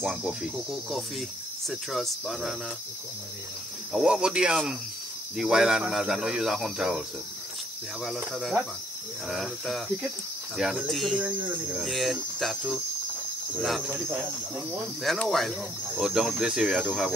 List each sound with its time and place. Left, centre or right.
0.0 s speech: centre
3.9 s speech: centre
8.0 s speech: centre
11.1 s cricket: centre
11.7 s speech: centre
14.0 s cricket: right
15.2 s speech: centre